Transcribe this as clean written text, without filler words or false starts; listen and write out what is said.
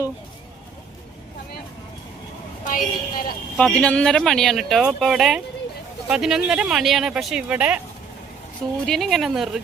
11:30 മണിയാണ് കേട്ടോ. അപ്പൊ ഇവിടെ 11:30 മണിയാണ്. പക്ഷെ ഇവിടെ സൂര്യൻ ഇങ്ങനെ.